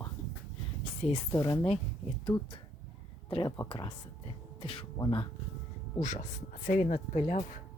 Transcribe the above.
З цієї сторони і тут треба покрасити. Ти що, вона ужасна. А це він відпиляв.